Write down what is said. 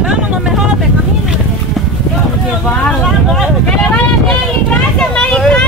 Vámonos mejor, ve, camina. Que le vaya bien y gracias, mexicano.